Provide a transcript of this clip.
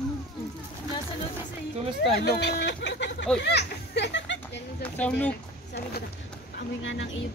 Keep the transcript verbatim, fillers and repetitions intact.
Nasa loob sa iyo. Kumusta? Look. Oy. Sam, look. Sabi ko na, amoy nga ng iyong.